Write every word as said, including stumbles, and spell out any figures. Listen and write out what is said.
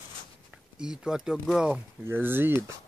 Eat what you grow, you see it.